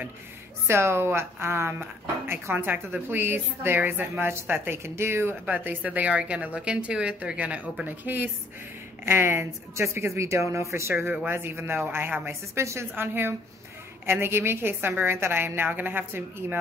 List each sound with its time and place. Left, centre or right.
0.7 s speech: right
5.6 s a woman's voice: right
9.0 s speech: right